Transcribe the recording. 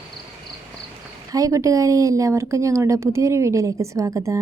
Hi കൂട്ടുകാരെ, എല്ലാവർക്കും ഞങ്ങളുടെ പുതിയൊരു വീഡിയോയിലേക്ക് സ്വാഗതം.